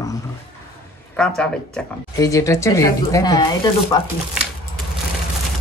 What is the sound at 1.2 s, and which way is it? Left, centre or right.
Speech, centre.